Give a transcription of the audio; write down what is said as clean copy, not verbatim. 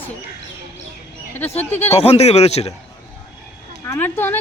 এটা সত্যিকার। কখন থেকে বেরোচ্ছে এটা? আমার তো অনেক।